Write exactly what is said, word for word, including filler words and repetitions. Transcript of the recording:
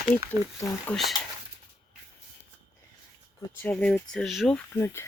І тут також почали оце жовкнуть.